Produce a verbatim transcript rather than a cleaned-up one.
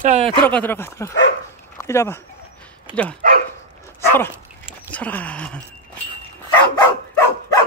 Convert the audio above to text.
야, 야, 들어가, 들어가, 들어가. 이리 와봐. 이리 와. 서라, 서라.